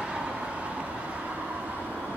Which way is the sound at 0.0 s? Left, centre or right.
Centre.